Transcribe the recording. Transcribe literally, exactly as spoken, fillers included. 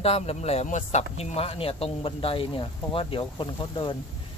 ด้ามแหลมๆมาสับหิมะเนี่ยตรงบันไดเนี่ย เพราะว่าเดี๋ยวคนเขาเดิน